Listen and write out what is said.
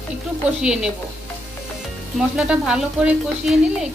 একটু কষিয়ে নেব। মশলাটা ভালো করে কষিয়ে নিলে।